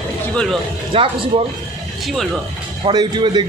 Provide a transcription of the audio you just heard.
কি বলবো? যা খুশি বল। কি বলবো? পরে ইউটিউবে দেখবি।